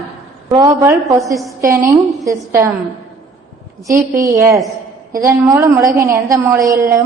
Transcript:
Global positioning system GPS. இதன் மூலம் உலகின் எந்த மூலையிலும்